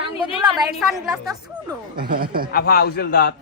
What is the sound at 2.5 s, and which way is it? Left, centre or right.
Speech, left.